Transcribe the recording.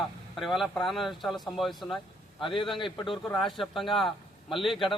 మరి వాళ్ళ ప్రాణ నష్టాలు సంభవిస్తున్నాయి. అదేవిధంగా ఇప్పటి వరకు రాష్ట్ర వ్యాప్తంగా మళ్ళీ ఘటన.